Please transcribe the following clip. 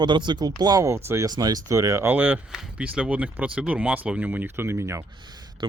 Квадроцикл плавав, це ясна історія, але після водних процедур масло в ньому ніхто не міняв.